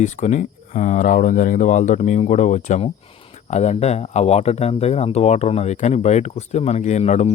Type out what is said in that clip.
తీసుకొని రావడం జరిగింది. వాళ్ళతో మేము కూడా వచ్చాము. అదంటే ఆ వాటర్ ట్యాంక్ దగ్గర అంత వాటర్ ఉన్నది, కానీ బయటకు వస్తే మనకి నడుము.